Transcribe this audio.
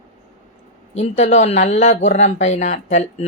ఇంతలో నల్ల గుర్రంపైన.